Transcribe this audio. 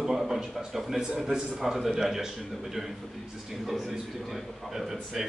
A bunch of that stuff, and this is a part of the digestion that we're doing for the existing code. That saves.